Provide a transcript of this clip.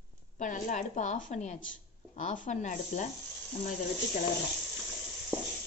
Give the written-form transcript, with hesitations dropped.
இப்போ நல்லா அடுப்பை ஆஃப் பண்ணியாச்சு. ஆஃப் பண்ண அடுப்பில் நம்ம இதை விட்டு கிளறுறோம்.